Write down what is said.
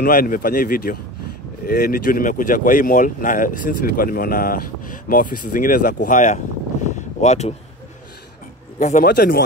Why nimefanya hii video ni juu nimekuja kwa hii mall na since nilikuwa nimeona maofisi zingine za kuhire watu, kasema acha ni.